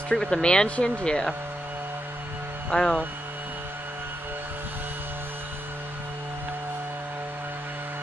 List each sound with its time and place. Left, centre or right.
0.1 s speech: centre
2.7 s speech: centre